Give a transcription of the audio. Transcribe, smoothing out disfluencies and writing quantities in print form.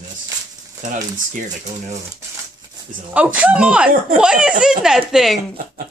This. That I've been scared, like, oh no. Is it Oh, come on! What is in that thing?